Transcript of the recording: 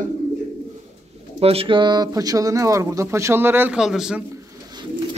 Başka paçalı ne var burada? Paçalılar el kaldırsın.